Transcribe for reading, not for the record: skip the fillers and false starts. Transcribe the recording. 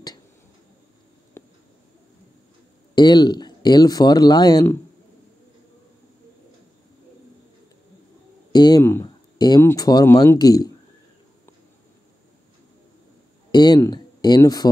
L, L for lion. M, M for monkey. N, N for